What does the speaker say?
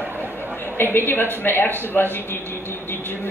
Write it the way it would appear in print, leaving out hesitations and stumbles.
Ek weet nie wat vir my ergste was, die German.